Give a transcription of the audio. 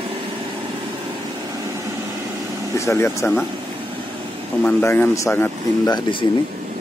Bisa lihat sana, pemandangan sangat indah di sini.